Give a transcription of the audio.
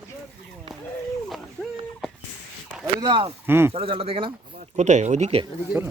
হুম। চলো জালটা দেখে না। কোথায়? ওইদিকে।